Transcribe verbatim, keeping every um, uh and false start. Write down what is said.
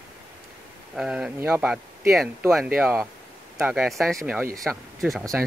呃，你要把电断掉，大概三十秒以上，至少三。